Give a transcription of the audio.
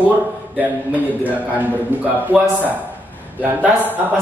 Dan menyegerakan berbuka puasa. Lantas, apa